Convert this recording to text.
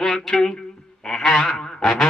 1, 2, uh-huh.